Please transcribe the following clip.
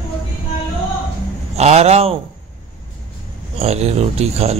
आ रहा हूँ। अरे रोटी खा।